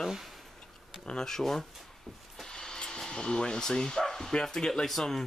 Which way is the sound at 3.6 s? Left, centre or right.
Left.